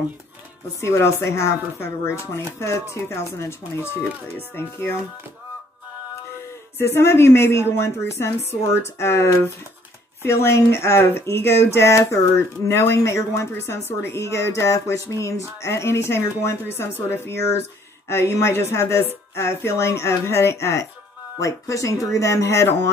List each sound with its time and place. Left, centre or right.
0.7 s speech: left
6.8 s speech: left